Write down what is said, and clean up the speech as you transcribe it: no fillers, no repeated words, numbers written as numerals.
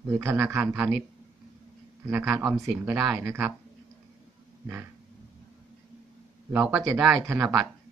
หรือธนาคารพาณิชย์ ธนาคารออมสินก็ได้นะครับ นะ เราก็จะได้ธนบัตร